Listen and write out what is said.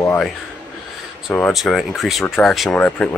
So I just gotta increase the retraction when I print with.